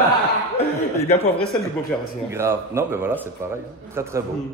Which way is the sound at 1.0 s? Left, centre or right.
Centre.